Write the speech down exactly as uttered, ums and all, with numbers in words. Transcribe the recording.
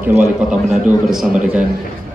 Wakil Wali Kota Manado bersama dengan.